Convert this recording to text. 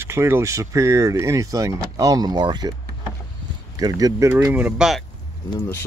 Clearly superior to anything on the market. Got a good bit of room in the back, and then the